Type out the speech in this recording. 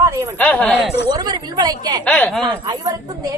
தேவன் ஒருவர் வில்வளைக்க ஐவருக்கும்.